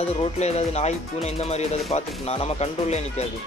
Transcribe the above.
அது ரோட்டில் ஏதாவது நாய் பூனை இந்த மாதிரி ஏதாவது பார்த்துட்டுனா நம்ம கண்ட்ரோல்லே நிற்காது.